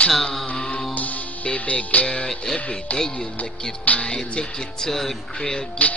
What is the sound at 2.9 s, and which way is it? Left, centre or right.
Music, left.